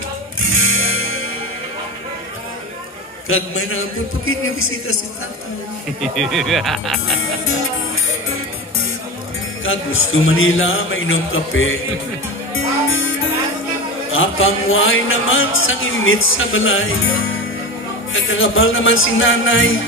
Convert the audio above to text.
Kag may naabot pa gid nga bisita si tatay. Kag gusto man nila mainom kape. Apang way naman sang init sa balay. Kag nagabal naman si nanay.